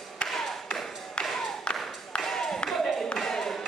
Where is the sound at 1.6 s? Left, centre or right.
Left.